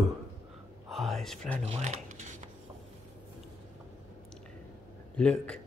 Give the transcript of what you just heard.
Oh, it's flown away. Look.